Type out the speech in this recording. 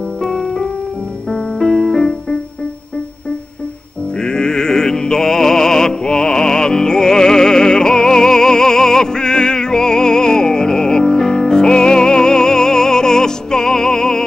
Fin da quando era figliuolo sono stato.